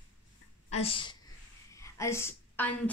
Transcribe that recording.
And.